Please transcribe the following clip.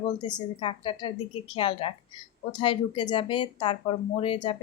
বলতেছে যে কাঁকড়াটার দিকে খেয়াল রাখ, কোথায় ঢুকে যাবে, তারপর মরে যাবে।